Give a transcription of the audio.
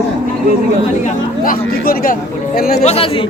তুই করি।